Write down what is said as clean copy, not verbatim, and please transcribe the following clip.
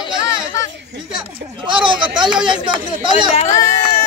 ठीक है, दोबारा होगा, तालियां हो जाए इस मैच के लिए, तालियां।